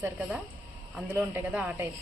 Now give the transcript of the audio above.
కదా, అందులో ఉంటాయి కదా ఆ టైప్.